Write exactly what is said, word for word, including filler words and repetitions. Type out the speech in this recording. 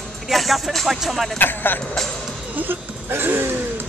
እንግዲህ ያጋፈጥኳቸው ማለት ነው።